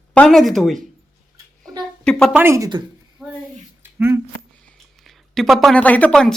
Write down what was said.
पाणी नाही तिथं होई. कुठं? टिप्पात पाणी किती तिथं? होय. टिपात पाणी आता इथं पाणी.